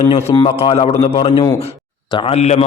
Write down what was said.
സുമ്മ ഖാല, അവിടുന്ന് പറഞ്ഞു, തഅല്ലമ.